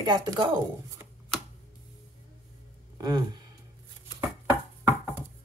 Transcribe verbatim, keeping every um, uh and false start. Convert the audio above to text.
Got to go. Mm.